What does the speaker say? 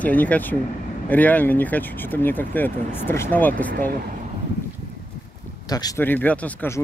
Я не хочу. Реально не хочу. Что-то мне как-то это страшновато стало. Так что, ребята, скажу.